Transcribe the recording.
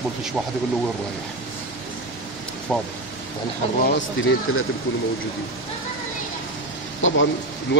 ما فيش واحد يقول له وين رايح، فاضي. يعني حراس اثنين ثلاثة بيكونوا موجودين. طبعا.